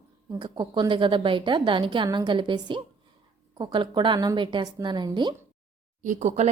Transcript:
ఇంకా కుక్క ఉంది కదా బయట, దానికి అన్నం కలిపేసి కుక్కలకు కూడా అన్నం పెట్టేస్తున్నానండి. ఈ కుక్కలు.